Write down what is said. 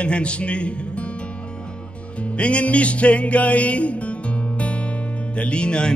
Han sne. Ingen mistænker en, der ligner en.